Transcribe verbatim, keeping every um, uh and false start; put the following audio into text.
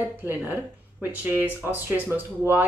Veltliner, which is Austria's most